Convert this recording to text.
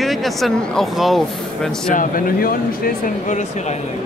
Hier regnet es dann auch rauf, wenn es Ja, wenn du hier unten stehst, dann würde es hier reinregnen.